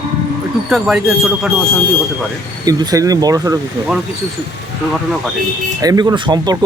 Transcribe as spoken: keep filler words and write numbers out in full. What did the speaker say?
ওই টুকটাক বাড়িতে ছোটোখাটো অশান্তি হতে পারে, কিন্তু সেদিন বড় সড়ো কিছু বড় কিছু দুর্ঘটনা ঘটেনি। এমনি কোনো সম্পর্ক।